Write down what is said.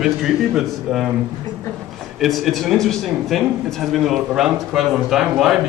Bit creepy, but it's an interesting thing. It has been around quite a long time. Why?